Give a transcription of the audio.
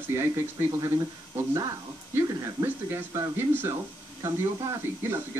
The Apex people having them. Well, now you can have Mr. Gaspo himself come to your party. He'd love to go.